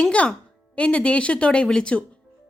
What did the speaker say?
രംഗ എന്ന് ദേഷ്യത്തോടെ വിളിച്ചു.